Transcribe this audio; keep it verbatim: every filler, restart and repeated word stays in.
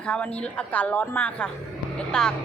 ค่ะวันนี้อากาศร้อนมากค่ะ เดี๋ยวตาก